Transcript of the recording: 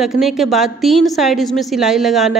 रखने के बाद 3 साइड इसमें सिलाई लगाना।